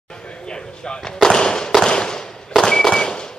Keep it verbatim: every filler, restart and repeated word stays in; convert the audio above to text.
Yeah, he shot.